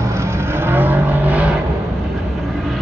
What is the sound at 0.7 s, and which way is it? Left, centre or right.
Vehicle, right.